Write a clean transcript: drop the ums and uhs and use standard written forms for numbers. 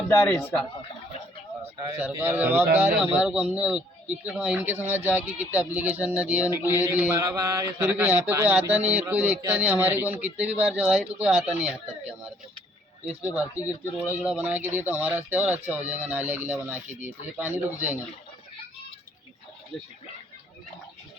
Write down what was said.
जवाबदार है इसका? सरकार जवाबदार है हमारे को। हमने कितने इनके संग जाके कितने एप्लीकेशन न दिए, उनको ये दिए, फिर भी यहाँ पे कोई आता नहीं है, कोई देखता नहीं हमारे को। हम कितने भी बार जगह तो कोई आता नहीं यहाँ तक के हमारे तक। तो इस पे भर्ती गिरती रोड़ा गिड़ा बना के दिए तो हमारा रास्ते और अच्छा हो जाएगा। नालिया गिला बना के दिए तो ये पानी रुक जाएगा।